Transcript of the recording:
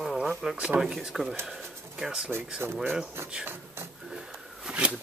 Well, that looks like it's got a gas leak somewhere, which was a